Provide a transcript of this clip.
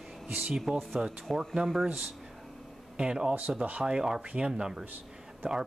You see both the torque numbers and also the high RPM numbers. The